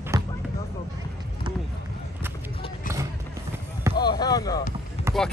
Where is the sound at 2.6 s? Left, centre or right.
Centre.